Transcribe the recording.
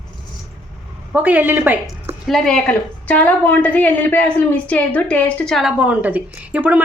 ఒక ఎల్లుల్లిపాయ ఇలా రేకలు, చాలా బాగుంటుంది. ఎల్లుల్లిపాయ అసలు మిస్ చేయొద్దు, టేస్ట్ చాలా బాగుంటుంది. ఇప్పుడు.